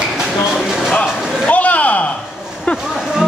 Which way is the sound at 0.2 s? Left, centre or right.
Centre.